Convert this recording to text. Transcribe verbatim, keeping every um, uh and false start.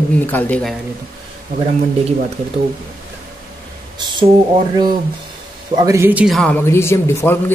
निकाल देगा यार ये तो, अगर हम वन डे की बात करें तो। सो, और अगर यही चीज़, हाँ अगर ये चीज़ हम डिफ़ॉल्ट।